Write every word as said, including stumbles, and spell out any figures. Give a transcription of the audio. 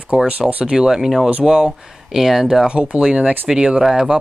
Of course, also do let me know as well. And uh, hopefully in the next video that I have up,